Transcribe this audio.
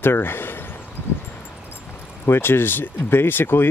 Which is basically